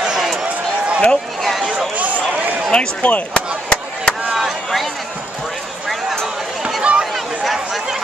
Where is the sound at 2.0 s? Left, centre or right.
Right.